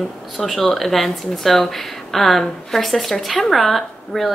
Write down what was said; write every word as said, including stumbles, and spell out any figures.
Social events, and so um, her sister Temra really